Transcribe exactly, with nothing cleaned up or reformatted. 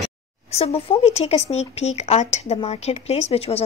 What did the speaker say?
So before we take a sneak peek at the marketplace, which was